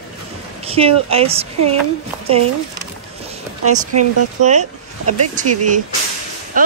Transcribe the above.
Cute ice cream thing. Ice cream booklet. A big TV.